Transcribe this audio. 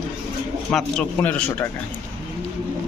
মাত্র 1500 টাকা।